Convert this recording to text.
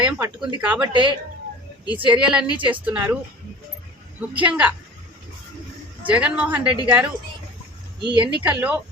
భయం పట్టుకుంది కాబట్టే ఈ చర్యలన్నీ చేస్తున్నారు. ముఖ్యంగా జగన్మోహన్ రెడ్డి గారు ఈ ఎన్నికల్లో